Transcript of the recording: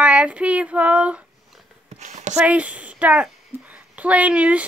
Five people. Play new.